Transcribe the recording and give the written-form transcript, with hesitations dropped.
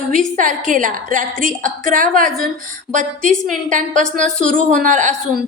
26 तारखेला रात्री 11 वाजून 32 मिनिटांपासून सुरू होणार असून.